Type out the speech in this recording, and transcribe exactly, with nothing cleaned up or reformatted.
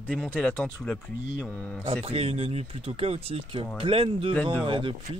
Démonté la tente sous la pluie, on s'est fait Après une nuit plutôt chaotique, Ouais. pleine de vent Pleine de vent. Et de pluie.